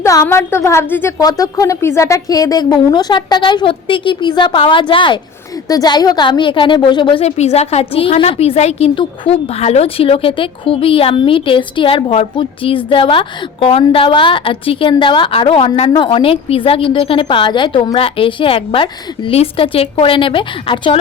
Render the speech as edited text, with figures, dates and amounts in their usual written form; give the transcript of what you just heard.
তো আমার তো ভাবছি যে কতক্ষণে পিৎজাটা খেয়ে দেখবো, 59 টাকায় সত্যি কি পিৎজা পাওয়া যায়? তো যাই হোক, আমি এখানে বসে বসে পিৎজা খাচ্ছি। খানা পিৎজাই কিন্তু খুব ভালো ছিল খেতে, খুবই ইয়াম্মি, টেস্টি আর ভরপুর চিজ দেওয়া, কর্ন দেওয়া, চিকেন দেওয়া, আরও অন্যান্য অনেক পিৎজা কিন্তু এখানে পাওয়া যায়। তোমরা এসে একবার লিস্টটা চেক করে নেবে। আর চলো।